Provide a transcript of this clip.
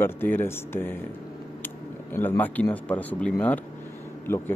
Invertir en las máquinas para sublimar lo que.